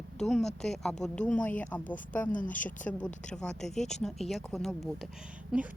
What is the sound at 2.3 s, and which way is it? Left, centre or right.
Speech, left.